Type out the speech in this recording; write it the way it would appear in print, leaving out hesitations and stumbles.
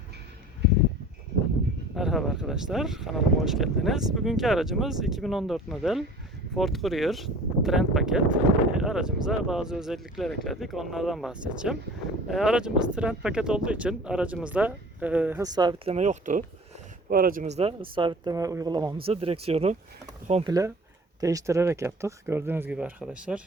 Merhaba arkadaşlar, kanalıma hoş geldiniz. Bugünkü aracımız 2014 model Ford Courier Trend paket. Aracımıza bazı özellikler ekledik. Onlardan bahsedeceğim. Aracımız Trend paket olduğu için aracımızda hız sabitleme yoktu. Bu aracımızda hız sabitleme uygulamamızı direksiyonu komple değiştirerek yaptık. Gördüğünüz gibi arkadaşlar.